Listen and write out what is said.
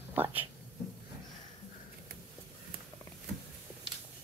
Watch.